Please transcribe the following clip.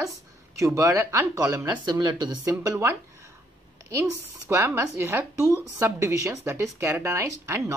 Cuboidal and columnar, similar to the simple one. In squamous, you have two subdivisions, that is keratinized and